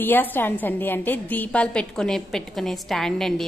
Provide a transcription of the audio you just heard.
దియా stands అండి, అంటే దీపాలు పెట్టుకునే స్టాండ్ అండి.